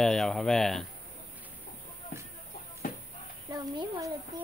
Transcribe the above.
Ya vas a ver. Lo mismo le tiro.